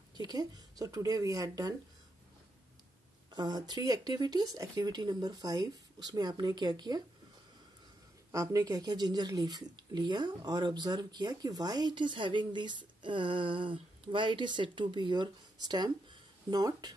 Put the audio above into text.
ठीक है, so today we had done 3 activities. Activity number 5, उसमें आपने क्या किया, जिंजर लीफ लिया और ऑब्जर्व किया कि why it is having this, why it is said to be your stem, not.